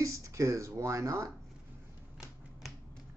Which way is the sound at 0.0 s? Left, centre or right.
Right.